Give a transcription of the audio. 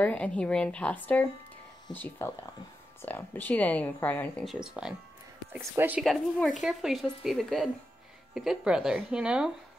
And he ran past her, and she fell down. So, but she didn't even cry or anything. She was fine. It's like, Skwish, you gotta be more careful. You're supposed to be the good brother, you know?